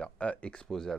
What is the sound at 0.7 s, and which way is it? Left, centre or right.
Speech, centre.